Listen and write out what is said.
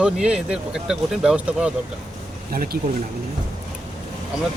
নিয়ে এদের একটা কঠিন ব্যবস্থা করা দরকার। নাহলে কী করবেন আপনি? আমরা।